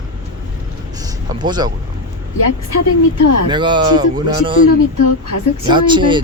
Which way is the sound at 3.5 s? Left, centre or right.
Centre.